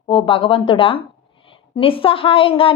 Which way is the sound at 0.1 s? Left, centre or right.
Left.